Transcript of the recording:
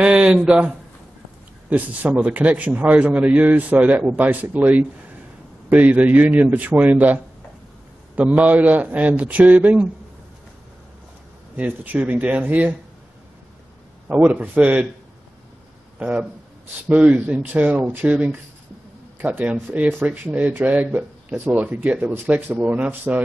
And this is some of the connection hose I'm going to use, so that will basically be the union between the motor and the tubing. Here's the tubing down here. I would have preferred smooth internal tubing, cut down air friction, air drag, but that's all I could get that was flexible enough, so.